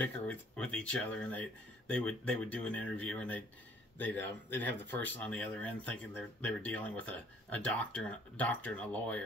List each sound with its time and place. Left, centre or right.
0.0 s speech: centre